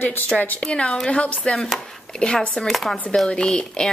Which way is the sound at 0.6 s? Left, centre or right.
Centre.